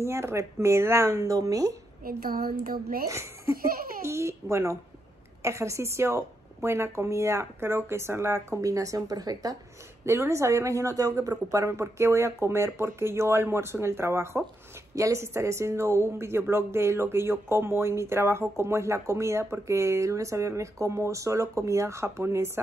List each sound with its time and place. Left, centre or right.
0.0 s speech: right
3.1 s speech: right
10.0 s speech: right